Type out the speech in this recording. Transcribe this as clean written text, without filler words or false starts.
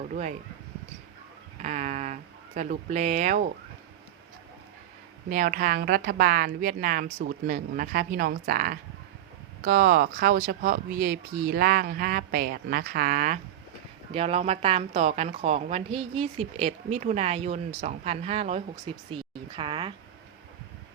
ด้วย สรุปแล้ว แนวทางรัฐบาลเวียดนามสูตรหนึ่งนะคะ พี่น้องจ๋า ก็เข้าเฉพาะ VIP ล่าง 58 นะคะ เดี๋ยวเรามาตามต่อกันของวันที่ 21 มิถุนายน 2564 ค่ะ